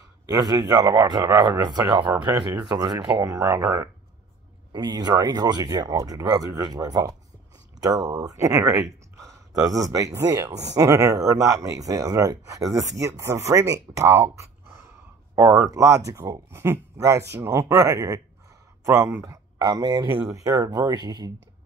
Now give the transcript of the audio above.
If she got to walk to the bathroom, you have to take off her panties, because if you pull them around her knees or ankles, you can't walk to the bathroom because you might fall. Durr. Right? Does this make sense? Or not make sense, right? Is this schizophrenic talk or logical, rational, right? From a man who heard voices.